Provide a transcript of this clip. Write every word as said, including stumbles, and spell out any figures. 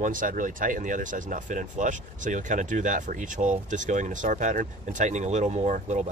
One side really tight and the other side's not fit in flush. So you'll kind of do that for each hole, just going in a star pattern and tightening a little more, little by